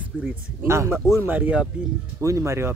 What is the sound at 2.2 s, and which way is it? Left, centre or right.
Speech, right.